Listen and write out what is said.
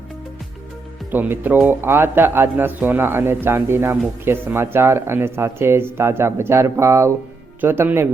તો મિત્રો, આ હતા આજના સોના અને ચાંદીના મુખ્ય સમાચાર અને સાથે જ તાજા બજાર ભાવ. જો તમને